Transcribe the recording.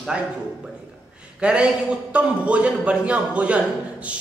का योग बनेगा। कह रहे हैं कि उत्तम भोजन, बढ़िया भोजन।